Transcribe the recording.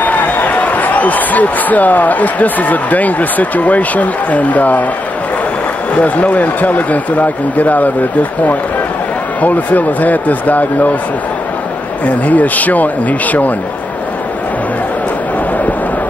This is a dangerous situation, and there's no intelligence that I can get out of it at this point. Holyfield has had this diagnosis, and he is showing, and he's showing it.